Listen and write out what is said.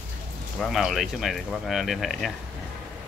Các bác nào lấy chiếc này thì các bác liên hệ nhé.